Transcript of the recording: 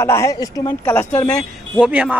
वाला है instrument cluster में, वो भी हम।